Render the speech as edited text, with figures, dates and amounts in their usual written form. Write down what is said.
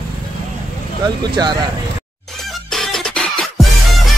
कल कुछ आ रहा है।